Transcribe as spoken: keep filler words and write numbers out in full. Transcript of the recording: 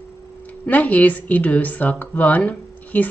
Nehéz időszak van,